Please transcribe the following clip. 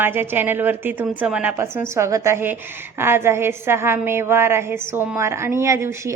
माझ्या चॅनलवरती तुमचं मनापासून स्वागत आहे. आज आहे 6 मे, वार आहे सोमवार आणि या दिवशी.